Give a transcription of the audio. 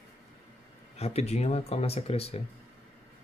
Rapidinho ela começa a crescer.